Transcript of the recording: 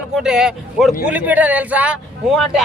అనుకుంటే వాడు కూలిపీట తెలుసా? అంటే.